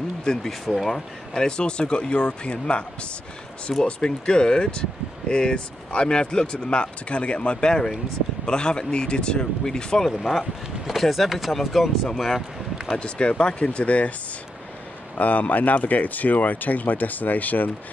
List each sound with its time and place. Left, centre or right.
0.2 s speech: centre
0.5 s speech: centre
0.9 s speech: centre
12.9 s speech: left
15.1 s speech: left